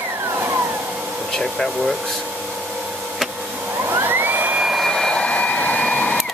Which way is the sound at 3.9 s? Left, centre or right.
Right.